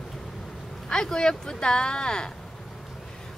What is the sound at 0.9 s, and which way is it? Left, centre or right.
Speech, centre.